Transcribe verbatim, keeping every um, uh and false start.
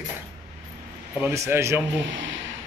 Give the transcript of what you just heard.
طبعا دي سقاية جامبو.